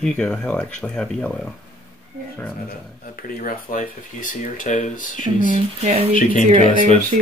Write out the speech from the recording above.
Hugo, he'll actually have yellow around his eyes. A pretty rough life if you see her toes. She came to us with